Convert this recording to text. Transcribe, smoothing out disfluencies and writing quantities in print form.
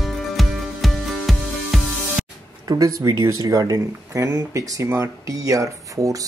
Today's video is regarding Canon Pixma TR4